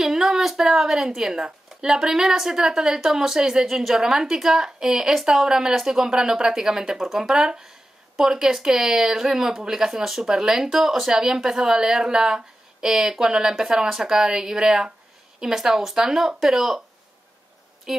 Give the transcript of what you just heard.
No me esperaba ver en tienda. La primera se trata del tomo 6 de Junjo Romántica. Esta obra me la estoy comprando prácticamente por comprar, porque es que el ritmo de publicación es súper lento. O sea, había empezado a leerla cuando la empezaron a sacar en Ivrea y me estaba gustando, pero... Y